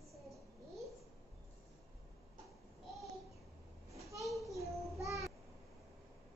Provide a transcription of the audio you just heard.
Answer is 8. Thank you. Bye.